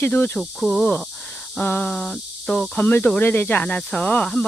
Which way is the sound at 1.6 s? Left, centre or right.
Left.